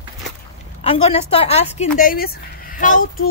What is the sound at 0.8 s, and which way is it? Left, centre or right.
A woman's voice, centre.